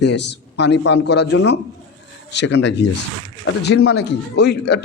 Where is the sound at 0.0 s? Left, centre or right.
Left.